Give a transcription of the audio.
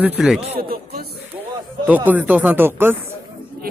3lik 999.